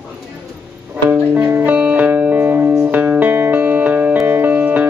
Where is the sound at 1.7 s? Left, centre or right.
Centre.